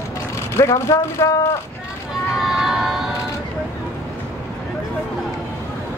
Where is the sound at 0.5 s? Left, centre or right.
Left.